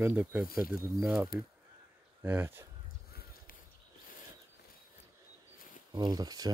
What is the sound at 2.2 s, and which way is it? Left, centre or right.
Speech, right.